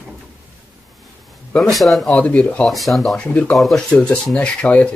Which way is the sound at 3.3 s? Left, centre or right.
Centre.